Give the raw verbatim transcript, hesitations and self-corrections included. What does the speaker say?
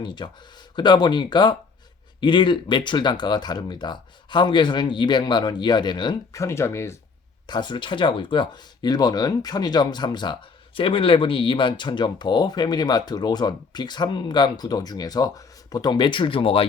이죠. 그러다 보니까 일일 매출 단가가 다릅니다. 한국에서는 이백만 원 이하 되는 편의점이 다수를 차지하고 있고요. 일본은 편의점 삼 사, 세븐일레븐이 이만 천 점포, 패밀리마트, 로손, 빅 삼강 구도 중에서 보통 매출 규모가